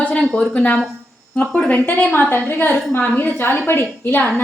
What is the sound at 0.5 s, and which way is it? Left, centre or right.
A woman's voice, left.